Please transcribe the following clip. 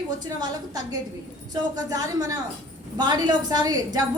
వచ్చిన వాళ్ళకు తగ్గేటివి. సో ఒకసారి మన బాడీలో ఒకసారి జబ్బు.